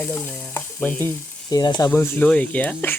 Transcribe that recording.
बंटी, तेरा साबुन स्लो है क्या?